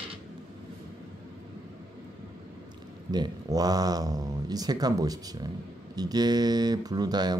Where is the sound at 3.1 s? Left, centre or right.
Centre.